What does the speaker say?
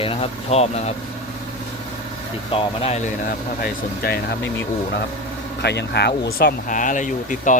นะครับ ชอบนะครับ ติดต่อมาได้เลยนะครับ ถ้าใครสนใจนะครับ ไม่มีอู่นะครับ ใครยังหาอู่ซ่อมหาอะไรอยู่ติดต่อ